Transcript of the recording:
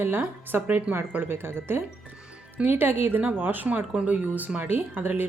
ಎಲ್ಲ ಸಪ್ರೇಟ್ ಮಾಡ್ಕೊಳ್ಬೇಕಾಗುತ್ತೆ. ನೀಟಾಗಿ ಇದನ್ನು ವಾಶ್ ಮಾಡಿಕೊಂಡು ಯೂಸ್ ಮಾಡಿ. ಅದರಲ್ಲಿ.